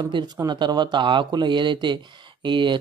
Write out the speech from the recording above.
పీల్చుకున్న తర్వాత ఆకులు ఏదైతే ఈ